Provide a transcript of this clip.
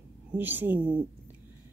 You seen.